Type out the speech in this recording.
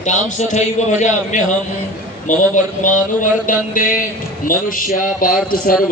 तां तथैव भजाम्यहम्। मम वर्त्मानुवर्तन्ते मनुष्या पार्थ सर्व।